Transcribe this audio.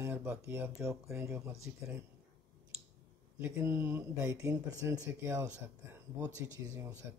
और बाकी आप जॉब करें, जो मर्ज़ी करें। लेकिन 2.5-3% से क्या हो सकता है? बहुत सी चीज़ें हो सकती।